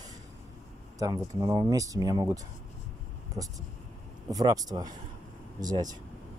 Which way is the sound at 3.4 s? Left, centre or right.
Centre.